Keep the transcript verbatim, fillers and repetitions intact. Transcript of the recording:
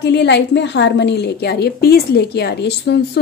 के लिए लाइफ में हारमोनी लेके आ रही है, पीस लेके आ रही है।